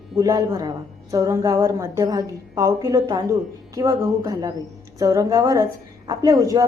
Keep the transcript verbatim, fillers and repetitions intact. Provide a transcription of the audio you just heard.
गुलाल भरावा. चौरंगावर मध्यभागी पाव किलो तांदूळ किंवा गहू घालावे. चौरंगावरच आपल्या उजव्या.